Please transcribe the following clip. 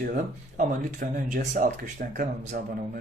Ama lütfen önce sağ alt köşeden kanalımıza abone olmayı